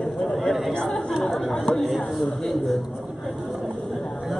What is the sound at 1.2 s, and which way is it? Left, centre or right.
A man's voice, centre.